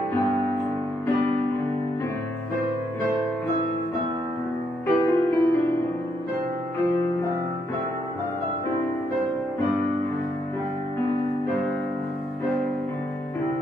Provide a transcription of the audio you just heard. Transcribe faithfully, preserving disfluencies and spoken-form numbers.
(no speech)